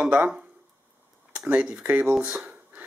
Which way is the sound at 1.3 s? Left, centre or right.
Right.